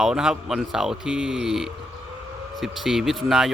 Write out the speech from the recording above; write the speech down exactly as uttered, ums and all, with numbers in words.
าร์นะครับ วันเสาร์ที่ สิบสี่ มิถุนายน